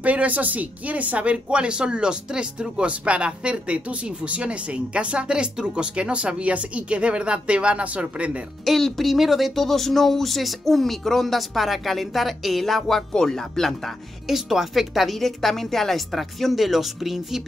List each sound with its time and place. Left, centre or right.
0.0 s speech: right
8.6 s speech: centre
14.2 s speech: centre